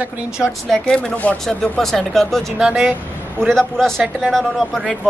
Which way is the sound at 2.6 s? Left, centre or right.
Centre.